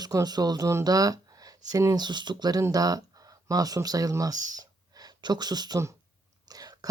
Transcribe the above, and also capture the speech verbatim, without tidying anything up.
Konusu olduğunda senin sustukların da masum sayılmaz. Çok sustun.